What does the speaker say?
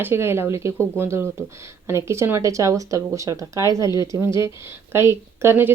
अशी घाई लावली की खूप गोंधळ होतो. आणि किचन वाट्याची अवस्था बघू शकता काय झाली होती, म्हणजे काही करण्याची.